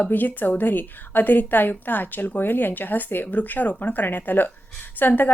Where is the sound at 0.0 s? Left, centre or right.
Left.